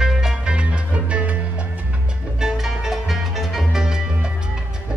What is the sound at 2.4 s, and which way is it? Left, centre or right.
Music, centre.